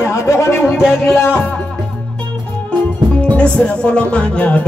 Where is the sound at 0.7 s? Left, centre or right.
Centre.